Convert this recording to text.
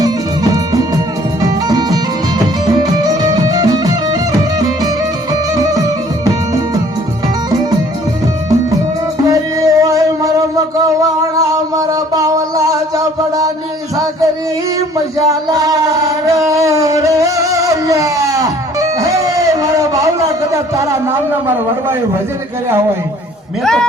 કરી હોય મારા મકવાણા, મારા બાવલા જાબડાની સાકરી મસાલા રે. હે મારા બાવલા, કદાચ તારા નામના મારા વડવાએ ભજન કર્યા હોય, મેં તો.